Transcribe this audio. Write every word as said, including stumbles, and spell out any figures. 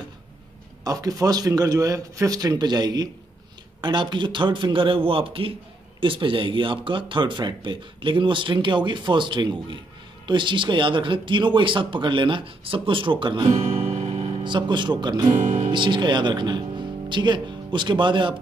आपकी first finger जो है फिफ्थ स्ट्रिंग पे जाएगी एंड आपकी जो थर्ड फिंगर है वो आपकी इस पे जाएगी, आपका थर्ड फ्रेट पे, लेकिन वो स्ट्रिंग क्या होगी, फर्स्ट स्ट्रिंग होगी। तो इस चीज़ का याद रखना है, तीनों को एक साथ पकड़ लेना है, सबको स्ट्रोक करना है, सबको स्ट्रोक करना है, इस चीज़ का याद रखना है, ठीक है। उसके बाद है आप।